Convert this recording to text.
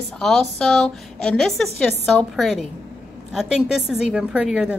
Also, and this is just so pretty. I think this is even prettier than